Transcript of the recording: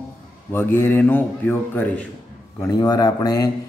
વગેરેનો ઉપયોગ કરીશું. ઘણીવાર આપણે.